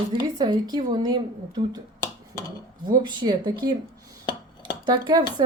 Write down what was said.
Дивіться, які вони тут взагалі такі, таке все.